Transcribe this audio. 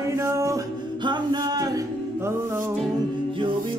I know I'm not alone. You'll be